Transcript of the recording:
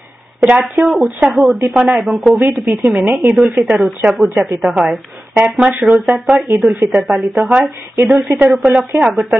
রাজ্যেও উৎসাহ উদ্দীপনা এবং কোভিড বিধি মেনে ঈদ উল ফিতর উৎসব উদযাপিত হয়। এক মাস রোজার পর ঈদ উল ফিতর পালিত হয়। ঈদ উল ফিতর উপলক্ষে আগরতলা।